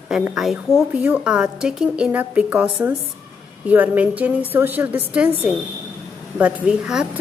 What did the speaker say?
And I hope you are taking enough precautions, you are maintaining social distancing, but we have to